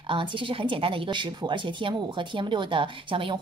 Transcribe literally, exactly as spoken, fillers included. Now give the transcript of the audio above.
嗯，其实是很简单的一个食谱，而且 T M 五和 T M 六的小美用户。